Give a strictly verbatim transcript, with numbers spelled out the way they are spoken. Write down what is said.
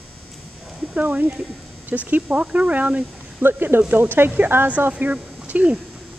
Keep going. Keep, just keep walking around and look. No, don't take your eyes off your team.